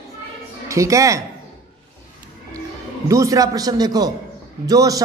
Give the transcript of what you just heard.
ठीक है। दूसरा प्रश्न देखो, जो।